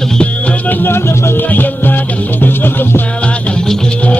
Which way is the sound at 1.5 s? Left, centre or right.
Left.